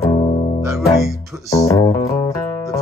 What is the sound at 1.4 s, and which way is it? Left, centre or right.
Music, centre.